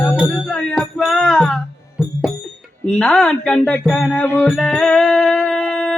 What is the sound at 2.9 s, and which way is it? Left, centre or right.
Music, centre.